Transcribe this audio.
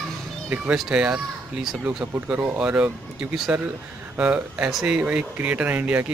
Request है यार, please सब लोग सपोर्ट करो। और क्योंकि सर ऐसे एक क्रिएटर हैं इंडिया के।